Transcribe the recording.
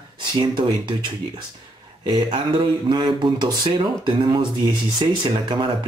128 GB. Android 9.0, tenemos 16 en la cámara.